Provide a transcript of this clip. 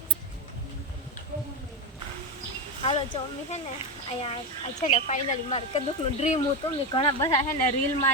હાલો, જો અમે હે ને અહીંયા આ છે ને ફાઇનલી મારે કદુકનું ડ્રીમ હતું. મેં ઘણા બધા હે ને રીલમાં.